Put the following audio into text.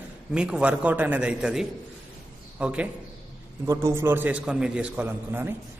మీకు వర్కౌట్ అనేది అవుతుంది. ఓకే, ఇంకో 2 ఫ్లోర్స్ వేసుకొని మీరు చేసుకోవాలనుకున్నాను.